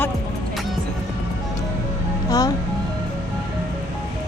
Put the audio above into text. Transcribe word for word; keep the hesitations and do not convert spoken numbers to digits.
Ah?